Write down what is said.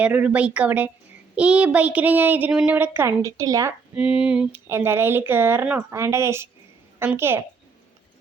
വേറൊരു ബൈക്ക് അവിടെ. ഈ ബൈക്കിനെ ഞാൻ ഇതിനു മുന്നേ ഇവിടെ കണ്ടിട്ടില്ല. എന്തായാലും അതിൽ കയറണോ? വേണ്ട ഗൈസ്, നമുക്ക്.